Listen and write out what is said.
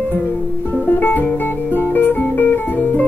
(no speech)